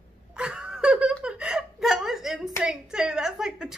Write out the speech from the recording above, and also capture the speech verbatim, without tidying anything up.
That was in sync too. That's like the